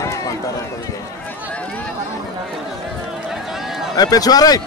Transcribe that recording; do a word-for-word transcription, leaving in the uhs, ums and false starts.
ए पेछुआ रे।